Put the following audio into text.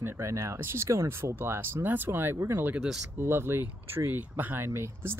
It right now. It's just going in full blast, and that's why we're going to look at this lovely tree behind me. This is